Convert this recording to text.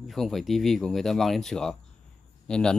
Không phải tivi của người ta mang đến sửa. Nên là.